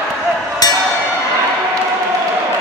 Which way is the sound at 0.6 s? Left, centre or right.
Left.